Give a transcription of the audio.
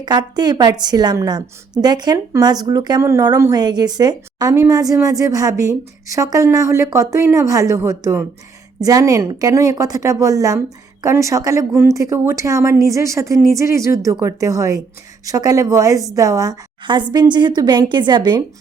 কাটতেই পারছিলাম না। দেখেন মাছগুলো কেমন নরম হয়ে গেছে। আমি মাঝে মাঝে ভাবি সকাল না হলে কতই না ভালো হতো। জানেন কেন এ কথাটা বললাম? কারণ সকালে ঘুম থেকে উঠে আমার নিজের সাথে নিজেরই যুদ্ধ করতে হয়। সকালে ভয়েস দেওয়া, হাজবেন্ড যেহেতু ব্যাংকে যাবে।